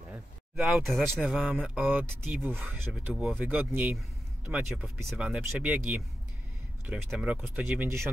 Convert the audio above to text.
Do auta zacznę Wam od TIWów, żeby tu było wygodniej. Tu macie powpisywane przebiegi. W którymś tam roku 190.